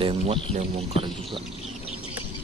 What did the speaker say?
Ada yang muat, ada yang bongkar juga.